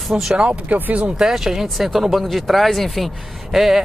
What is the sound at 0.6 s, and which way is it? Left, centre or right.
Speech, right.